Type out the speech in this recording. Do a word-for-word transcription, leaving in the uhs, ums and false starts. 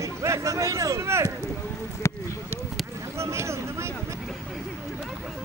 Weh, minum. Minum.